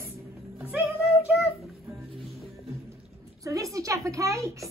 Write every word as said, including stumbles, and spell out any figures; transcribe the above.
Say hello, Jeff. So this is Jaffa Cakes.